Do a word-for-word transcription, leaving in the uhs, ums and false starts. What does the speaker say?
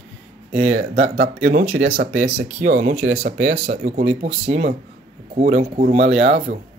É, da, da, eu não tirei essa peça aqui, ó, eu não tirei essa peça, eu colei por cima. O couro é um couro maleável.